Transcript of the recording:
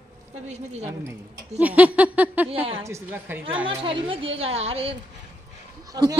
तो बीच में दी जाए। नहीं। दी जाए यार। 25 रुपया खरीदा। हाँ, शरीर में दिए जाए यार एक।